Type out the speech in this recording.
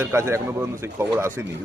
কাছে এখনো পর্যন্ত সেই খবর আসেনি।